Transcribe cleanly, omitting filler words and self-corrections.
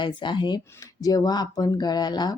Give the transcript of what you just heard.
आहे. जेव्हा आपण गळ्याला.